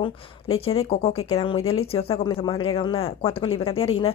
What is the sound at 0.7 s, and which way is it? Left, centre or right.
A woman's voice, left.